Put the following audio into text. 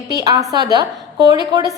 P Azad, Kozhikode.